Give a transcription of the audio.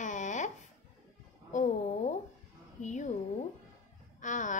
F O U R.